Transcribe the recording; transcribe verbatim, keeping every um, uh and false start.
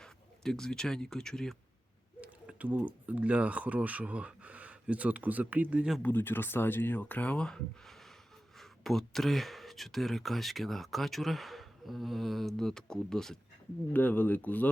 як звичайні качурі. Тому для хорошого відсотку запліднення будуть розсаджені окремо по три-чотири качки на качури е, на таку досить невелику зону.